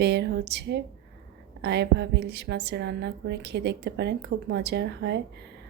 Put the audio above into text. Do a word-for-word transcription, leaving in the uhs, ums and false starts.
বের হচ্ছে। আর এভাবে ইলিশ মাছ রান্না করে খেয়ে দেখতে পারেন, খুব মজার হয়।